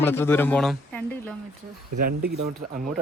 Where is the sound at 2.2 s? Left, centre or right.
Right.